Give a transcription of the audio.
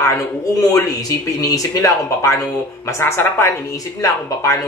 Uungol, iniisip nila kung paano masasarapan, iniisip nila kung paano